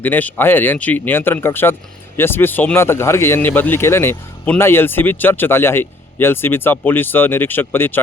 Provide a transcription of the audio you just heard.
दिनेश आहेर यांची नियंत्रण कक्षात SP Somnath Gharge यांनी बदली केल्याने पुन्हा LCB चर्चेत आले आहे. LCBचा पोलीस निरीक्षकपदी.